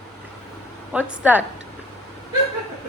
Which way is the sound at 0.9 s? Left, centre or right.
Centre.